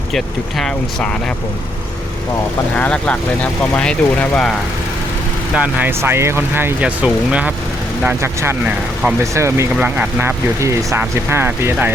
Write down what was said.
7.5 องศานะครับผม ก็ปัญหาหลักๆเลยนะครับ ก็มาให้ดูนะครับว่า ด้าน high side ค่อนข้างที่จะสูงนะครับ ด้าน suction เนี่ยคอมเพรสเซอร์มีกำลังอัดนะครับอยู่ที่ 35 psi.